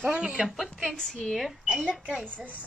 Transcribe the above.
You can put things here. And look, guys, this.